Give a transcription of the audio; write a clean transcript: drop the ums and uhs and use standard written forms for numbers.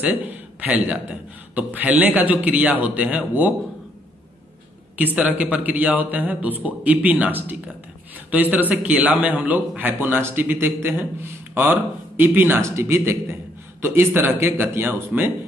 से फैल जाते हैं। तो फैलने का जो क्रिया होते हैं वो किस तरह के प्रक्रिया होते हैं, तो उसको एपिनास्टी कहते हैं। तो इस तरह से केला में हम लोग हाइपोनास्टी भी देखते हैं और एपिनास्टी भी देखते हैं। तो इस तरह के गतियां उसमें